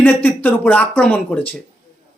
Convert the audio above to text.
নেতৃত্বের উপরে আক্রমণ করেছে।